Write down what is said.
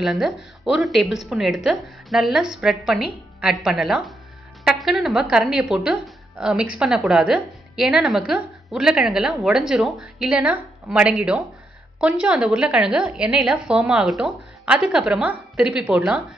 ஒரு table spoon எடுத்து நல்லா ஸ்ப்ரெட் பண்ணி ஆட் பண்ணலாம். டக்குன்னு நம்ம கரண்டியை போட்டு மிக்ஸ் பண்ணக்கூடாது. ஏன்னா நமக்கு உருளைக்கிழங்கெல்லாம் உடஞ்சிரும், இல்லைன்னா மடங்கிடும். கொஞ்சம் அந்த உருளைக்கிழங்கு எண்ணெயில் ஃபேர்ம் ஆகட்டும், அதுக்கப்புறமா திருப்பி போடலாம்.